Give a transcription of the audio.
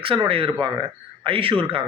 எக்ஸனோட இருப்பாங்க, ஐஷு இருக்காங்க.